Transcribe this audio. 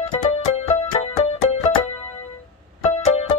(no speech)